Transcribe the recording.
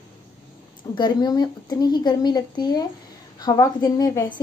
गर्मियों में उतनी ही गर्मी लगती है, हवा के दिन में वैसे।